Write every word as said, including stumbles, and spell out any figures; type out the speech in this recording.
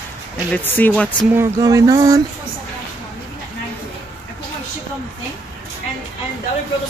And let's see what's more going on. I put my shift on the thing, and and the other girl.